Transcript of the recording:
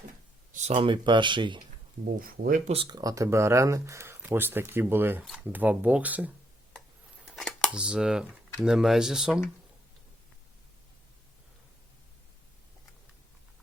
Самий перший був випуск АТБ Арени. Ось такі були два бокси з Немезісом.